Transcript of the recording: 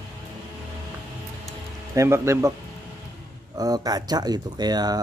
Nembak-nembak kaca gitu, kayak.